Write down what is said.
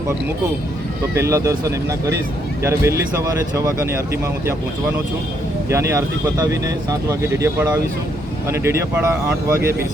પગ મૂકું તો પહેલાં દર્શન એમના કરીશ. ત્યારે વહેલી સવારે 6 વાગ્યાની આરતીમાં હું ત્યાં પહોંચવાનો છું. ત્યાંની આરતી પતાવીને 7 વાગે ડેડિયાપાડા આવીશું અને ડેડિયાપાડા 8 વાગે બિરસા.